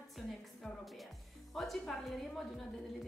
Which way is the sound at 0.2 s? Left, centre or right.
Centre.